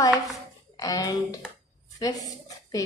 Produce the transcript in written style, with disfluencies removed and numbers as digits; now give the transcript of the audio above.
5 and fifth पे।